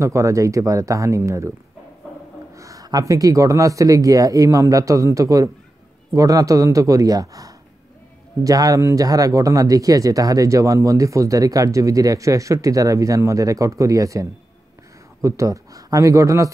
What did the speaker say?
করা যাইতে পারে তাহা নিম্নরূপ। আপনি কি ঘটনাস্থলে গিয়া এই মামলা ঘটনা তদন্ত করিয়া যাহারা ঘটনা দেখিয়াছে তাহাদের জবানবন্দি ফৌজদারি কার্যবিধির 161 ধারা বিধান মধ্যে রেকর্ড করিয়াছেন? উত্তর, আমি ঘটনাস্থলে।